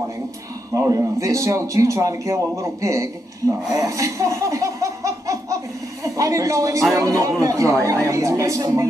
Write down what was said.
Oh, yeah. That showed you trying to kill a little pig. No. I didn't know I am not going to cry. I am literally.